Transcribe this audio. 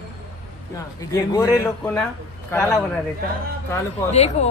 ये गोरे लोग को ना काला बना देता है। काले को। देखो।